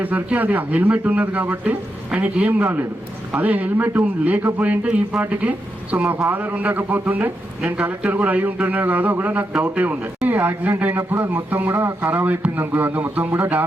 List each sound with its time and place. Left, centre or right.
0.0 s speech: right
2.5 s a man's voice: right
3.8 s a man's voice: right
12.1 s a man's voice: right